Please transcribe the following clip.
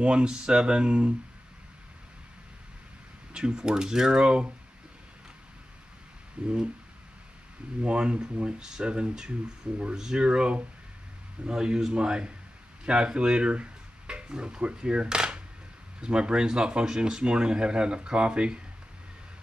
17240, 1.7240, and I'll use my calculator real quick here because my brain's not functioning this morning. I haven't had enough coffee.